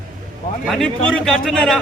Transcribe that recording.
మణిపూర్ ఘటన.